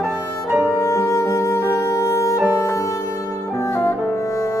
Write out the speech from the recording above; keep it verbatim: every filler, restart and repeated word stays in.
(no speech)